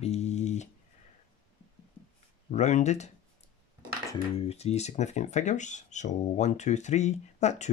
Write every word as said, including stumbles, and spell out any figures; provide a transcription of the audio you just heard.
Be rounded to three significant figures. So one, two, three, that two.